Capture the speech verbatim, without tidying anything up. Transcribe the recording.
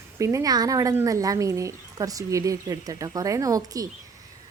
പിന്നെ ഞാൻ അവിടെ നിന്നെല്ലാം മീനെ കുറച്ച് വീഡിയോ ഒക്കെ എടുത്തിട്ടോ, കുറേ നോക്കി.